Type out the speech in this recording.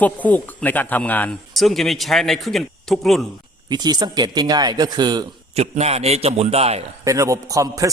ควบคู่ในการทำงาน ซึ่งจะมีใช้ในเครื่องยนต์ทุกรุ่น วิธีสังเกตง่ายๆก็คือจุดหน้านี้จะหมุนได้ เป็นระบบคอมเพรส